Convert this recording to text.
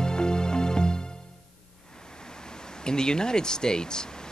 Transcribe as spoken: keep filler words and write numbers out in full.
In the United States,